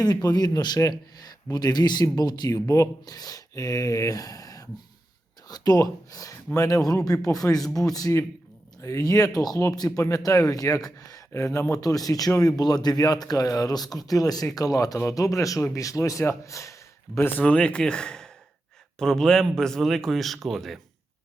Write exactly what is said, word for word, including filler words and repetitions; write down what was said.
Відповідно, ще буде вісім болтів, бо е, хто в мене в групі по Фейсбуці є, то хлопці пам'ятають, як е, на Мотор Січові була дев'ятка, розкрутилася і калатала. Добре, що обійшлося без великих проблем, без великої шкоди.